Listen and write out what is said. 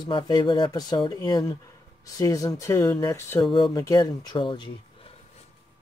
My favorite episode in Season 2, next to the Wilmageddon trilogy.